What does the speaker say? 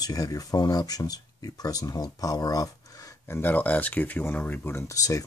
You have your phone options, you press and hold power off, and that'll ask you if you want to reboot into safe.